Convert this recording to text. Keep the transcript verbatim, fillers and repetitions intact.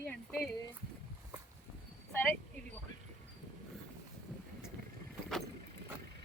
అంటే సరే, ఇదిగో.